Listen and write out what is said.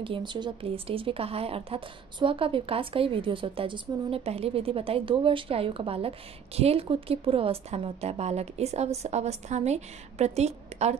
Game stage और play stage भी कहा है। अर्थात स्व का विकास कई विधियों से होता है, जिसमें उन्होंने पहली विधि बताई, 2 वर्ष की आयु का बालक खेल कूद की पूर्व अवस्था में होता है। बालक इस अवस्था में प्रतीक अर्थ।